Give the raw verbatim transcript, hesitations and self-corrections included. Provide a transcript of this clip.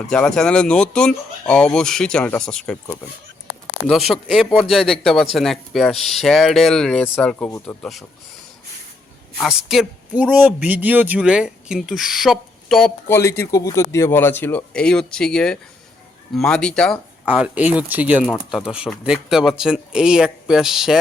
যারা চ্যানেলে নতুন, অবশ্যই চ্যানেলটা সাবস্ক্রাইব করবেন। দর্শক, এ পর্যায়ে দেখতে পাচ্ছেন এক পেয়ার শ্যাডেল রেসার কবুতর। দর্শক, আজকের পুরো ভিডিও জুড়ে কিন্তু সব টপ কোয়ালিটির কবুতর দিয়ে ভরা ছিল। এই হচ্ছে গিয়ে মাদিটা আর এই হচ্ছে গিয়ে নটটা। দর্শক, দেখতে পাচ্ছেন এই এক পেয়ার।